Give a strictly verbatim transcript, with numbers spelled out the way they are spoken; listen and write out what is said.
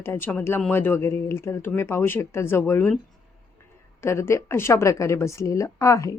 त्याच्यामधला मध वगैरे येईल. तर तुम्ही पाहू शकता जवळून, तर ते अशा प्रकारे बसलेलं आहे.